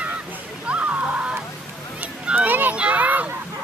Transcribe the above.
Hit it, Aaron.